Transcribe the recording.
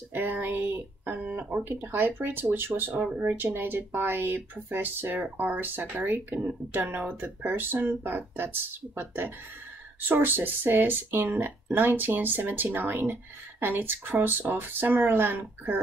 An orchid hybrid which was originated by Professor R. Sagarik. Don't know the person, but that's what the sources says, in 1979, and it's cross of Summerland